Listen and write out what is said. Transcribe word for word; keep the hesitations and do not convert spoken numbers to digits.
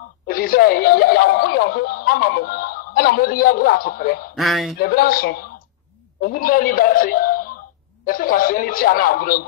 Ɛfiri sɛ yɛago yɛn ho ama mo, ɛna mode yɛ agorɔ atoprɛ. Ae. Na ɛberɛ so onipa ani bɛte, yɛsɛ kwasea ne ti a na agorɔ agu.